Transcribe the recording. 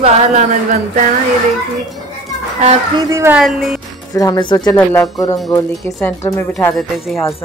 बाहर लाना बनता है ना, ये देखिए हैप्पी दिवाली। फिर हमने सोचा लल्ला को रंगोली के सेंटर में बिठा देते हैं सिंहासन।